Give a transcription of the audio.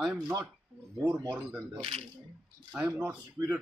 I am not more moral than them. I am not superior.